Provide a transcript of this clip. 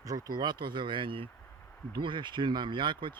Жовтувато-зелені, дуже щільна м'якоть.